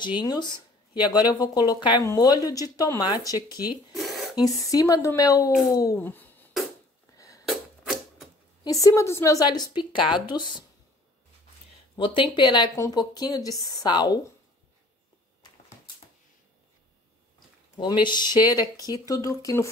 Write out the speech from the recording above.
E agora eu vou colocar molho de tomate aqui em cima dos meus alhos picados. Vou temperar com um pouquinho de sal. Vou mexer aqui tudo aqui no